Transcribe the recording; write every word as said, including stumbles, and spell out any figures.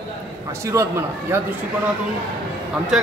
आशीर्वाद म्हणा, या दृष्टिकोनातून आमच्या.